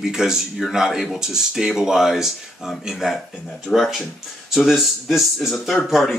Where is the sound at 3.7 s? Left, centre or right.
Centre.